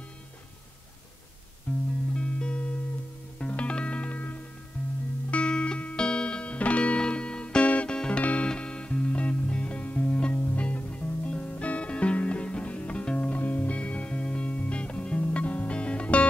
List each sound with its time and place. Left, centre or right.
1.7 s music: left
2.1 s music: left
5.3 s music: left
15.1 s music: left